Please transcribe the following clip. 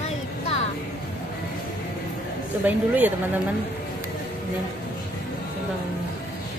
Cobain dulu ya teman-teman. Ini singkongnya.